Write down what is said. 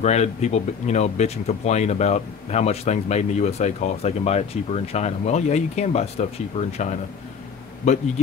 Granted, people, you know, bitch and complain about how much things made in the USA cost. They can buy it cheaper in China. Well, yeah, you can buy stuff cheaper in China, but you